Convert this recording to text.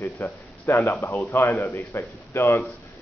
To stand up the whole time, they won't be expected to dance.